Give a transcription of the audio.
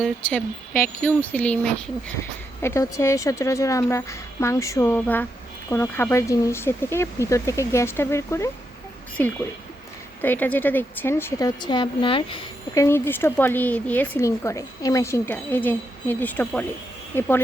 হচ্ছে vacuum ceiling machine. এটা হচ্ছে সচরাচর আমরা মাংস বা কোনো খাবার জিনিস সে থেকে ভিতর থেকে গ্যাসটা বের করে সিল করি। তো এটা যেটা দেখছেন সেটা হচ্ছে আপনার একটা নির্দিষ্ট পলি দিয়ে সিলিং করে এই মেশিনটা। এই যে নির্দিষ্ট পলি, এই পলি।